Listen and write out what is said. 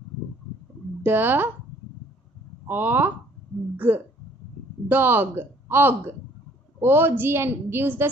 D, O, G, dog, og. O, G and gives the